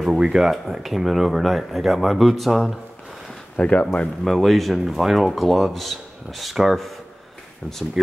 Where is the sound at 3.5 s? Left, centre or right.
Left.